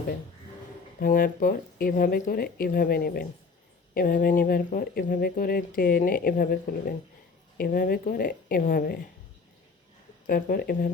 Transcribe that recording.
ভাঙার পর এভাবে করে এভাবে নেবেন। এভাবে নেবার পর এভাবে করে টেনে এভাবে খুলবেন, এভাবে করে এভাবে, তারপর এভাবে।